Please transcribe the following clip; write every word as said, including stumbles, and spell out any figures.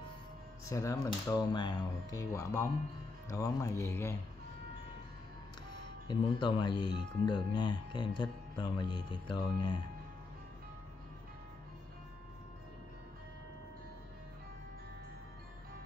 Sau đó mình tô màu cái quả bóng, quả bóng màu gì các em? Em muốn tô màu gì cũng được nha, các em thích tô màu gì thì tô nha.